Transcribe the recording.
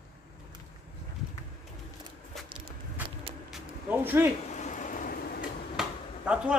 გაუშვი? დათვა.